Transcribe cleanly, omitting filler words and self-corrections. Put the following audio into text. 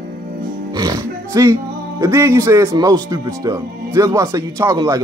See, and then you said some more stupid stuff. That's why I say you talking like